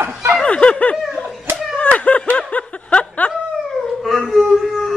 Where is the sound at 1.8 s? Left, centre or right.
Left.